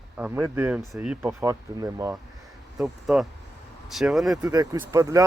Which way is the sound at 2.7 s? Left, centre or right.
Centre.